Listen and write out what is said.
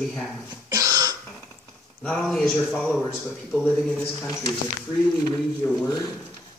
We have, not only as your followers, but people living in this country, to freely read your word.